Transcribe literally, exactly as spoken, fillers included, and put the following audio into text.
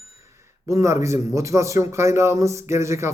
Bunlar bizim motivasyon kaynağımız. Gelecek hafta.